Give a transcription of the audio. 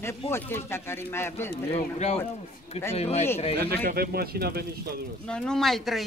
Nepoții ăștia care îi mai avem. Eu vreau cât mai trăim. Merge că avem mașina, veniți și la dumneavoastră. Noi nu mai trăim.